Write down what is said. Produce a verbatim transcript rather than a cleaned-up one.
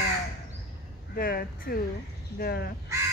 The two, the.